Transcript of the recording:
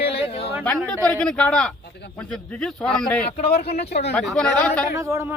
బండి దొరికిన కాడ కొంచెం దిగి చూడండి. అక్కడ వరకు చూడండి. బతికున్నాడా?